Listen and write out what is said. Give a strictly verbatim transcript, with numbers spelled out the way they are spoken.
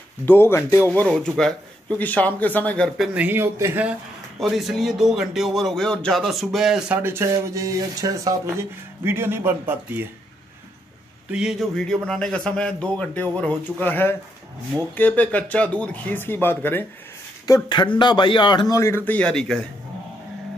दो घंटे ओवर हो चुका है, क्योंकि शाम के समय घर पे नहीं होते हैं और इसलिए दो घंटे ओवर हो गए। और ज़्यादा सुबह साढ़े छः बजे या छः सात बजे वीडियो नहीं बन पाती है। तो ये जो वीडियो बनाने का समय दो घंटे ओवर हो चुका है। मौके पे कच्चा दूध खीस की बात करें तो ठंडा भाई आठ नौ लीटर तैयारी का है।